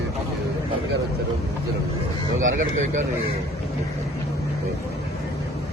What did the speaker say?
Collector గారు వచ్చారు. ఒక అరగంట పోయాక.